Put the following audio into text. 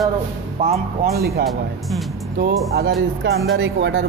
Pump on लिखा हुआ है, तो अगर इसका अंदर एक वाटर।